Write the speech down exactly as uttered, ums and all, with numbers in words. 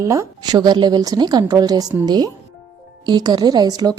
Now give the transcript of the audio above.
Sugar లెవెల్స్ని control చేస్తుంది. ఈ కర్రీ రైస్లో.